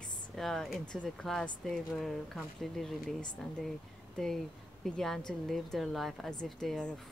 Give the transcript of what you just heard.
Into the class, they were completely released, and they began to live their life as if they are a